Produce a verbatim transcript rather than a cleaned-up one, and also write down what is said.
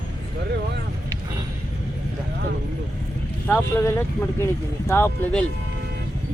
Top level ಮಾಡ್ಕೊಂಡಿದ್ದೀನಿ, top level.